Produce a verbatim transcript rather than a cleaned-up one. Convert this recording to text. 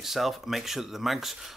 Itself, make sure that the mags